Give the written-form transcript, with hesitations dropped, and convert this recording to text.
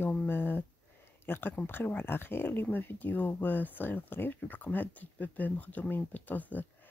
اليوم يلقاكم بخير وعلى خير. اليوم فيديو صغير ظريف، جبت لكم هاد الجبب مخدومين بالطرز.